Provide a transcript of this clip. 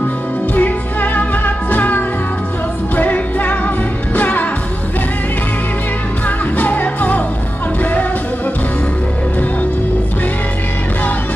Each time I try, I just break down and cry. Pain in my head, oh, I'd rather be dead. Spinning.